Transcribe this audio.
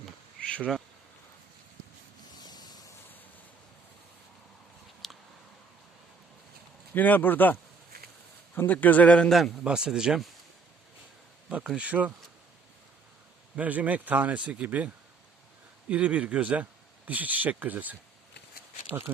Şura. Yine burada fındık gözelerinden bahsedeceğim. Bakın şu mercimek tanesi gibi iri bir göze, dişi çiçek gözesi. Bakın.